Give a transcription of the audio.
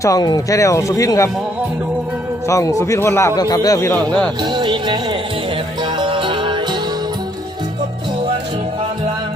ช่อง channel สุพินครับ ช่องสุพินคนลาบนะครับเด้อพี่น้องเด้อ เคยแนบกาย ทบทวนความหลัง